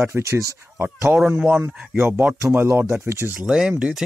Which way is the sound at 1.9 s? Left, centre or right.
Right.